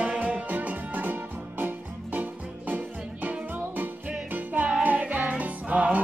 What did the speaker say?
Bag and smile.